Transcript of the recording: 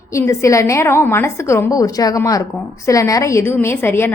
இந்த சில நேரம் மனசுக்கு ரொம்ப உற்சாகமாக இருக்கும், சில நேரம் எதுவுமே சரியாக.